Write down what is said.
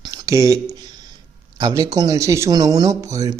Que hablé con el 611 por el